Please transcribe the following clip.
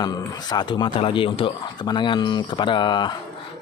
Satu mata lagi untuk kemenangan kepada.